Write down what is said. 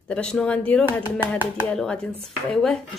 دابا شنو غنديرو؟ هاد الماء هذا ديالو غادي نصفيوه.